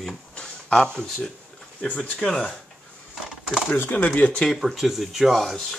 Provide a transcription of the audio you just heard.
Opposite. If there's gonna be a taper to the jaws,